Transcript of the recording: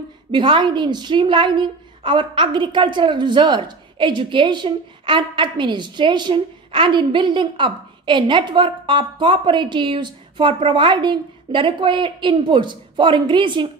Behind in streamlining our agricultural research, education and administration, and in building up a network of cooperatives for providing the required inputs for increasing